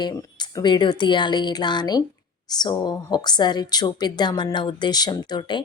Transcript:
Video తీయాలి ఇలా అని. సో ఒకసారి చూపిద్దామన్న ఉద్దేశంతో.